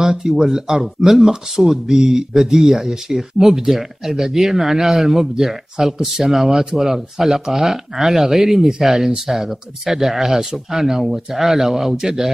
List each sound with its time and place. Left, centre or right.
0.0 s speech: centre
1.0 s speech: centre